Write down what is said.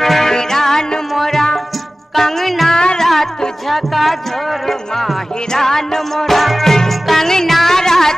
हिरान मोरा कंगना रात झका झोर मा, हिरान मोरा कंगना रात।